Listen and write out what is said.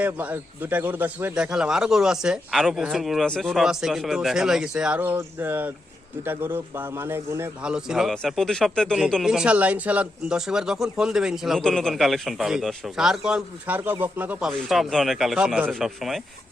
দুটা গরু দর্শক ভাই দেখালাম, আরো গরু আছে, আরো প্রচুর গরু আছে, সব গরু আছে তো আসলে দেখানো। কিন্তু সেল হয়ে গেছে। আরো দুটা গরু মানে গুণে ভালো ছিল, ভালো আছে। আর প্রতি সপ্তাহে তো নতুন নতুন ইনশাল্লাহ ইনশাল্লাহ দর্শক ভাই যখন ফোন দেবে ইনশাল্লাহ নতুন নতুন কালেকশন পাবে দর্শক। সার কন বকনা পাবে ইনশাল্লাহ। সব ধরনের কালেকশন আছে সব সময়।